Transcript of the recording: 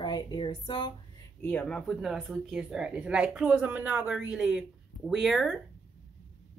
Right there. So yeah, I'm putting another suitcase right there. So like clothes I'm not gonna really wear.